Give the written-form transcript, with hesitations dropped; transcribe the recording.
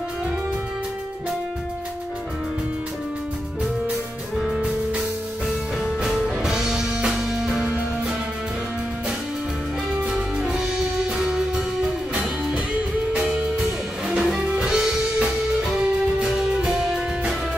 (no speech)